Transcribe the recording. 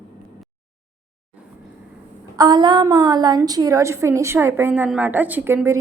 అలా మా లంచ్ ఈరోజు ఫినిష్ అయిపోయిందనమాట. చికెన్ బిర్యానీ.